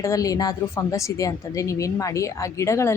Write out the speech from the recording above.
ಗಿಡದಲ್ಲಿ ಏನಾದರೂ ಫಂಗಸ್ ಇದೆ ಅಂತಂದರೆ ನೀವೇನು ಮಾಡಿ, ಆ ಗಿಡಗಳಲ್ಲಿ.